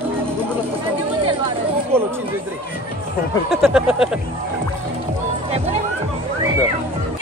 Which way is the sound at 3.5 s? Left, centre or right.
Centre.